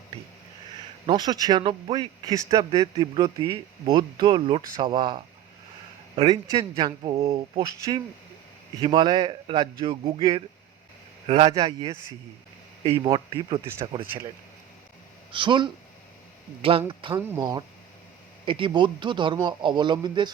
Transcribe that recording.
996 খ্রিস্টাব্দে তিব্বতী বৌদ্ধ লোটসাওয়া রিনচেন জাংপো ও পশ্চিম হিমালয় রাজ্য গুগের রাজা ইয়েসি এই মঠটি প্রতিষ্ঠা করেছিলেন। সুল গ্লাংথাং মঠ, এটি বৌদ্ধ ধর্ম অবলম্বীদের।